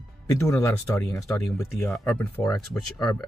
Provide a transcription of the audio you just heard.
Been doing a lot of studying. I'm studying with the Urban Forex, which